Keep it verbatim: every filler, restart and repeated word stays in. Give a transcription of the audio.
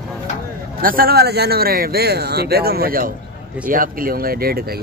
नस्ल वाला जानवर है, बे, हाँ, बेगम हो जाओ। ये आपके लिए होगा डेढ़ का।